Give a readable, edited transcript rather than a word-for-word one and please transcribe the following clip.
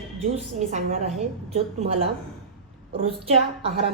Juice मी सांगणार आहे, जो तुम्हाला रोजच्या आहारामध्ये.